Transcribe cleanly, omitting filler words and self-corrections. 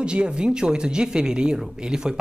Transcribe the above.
No dia 28 de fevereiro, ele foi